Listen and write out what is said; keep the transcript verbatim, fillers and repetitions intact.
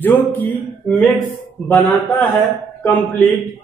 जो कि मेक्स बनाता है कंप्लीट।